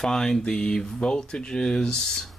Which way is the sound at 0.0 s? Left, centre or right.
Centre.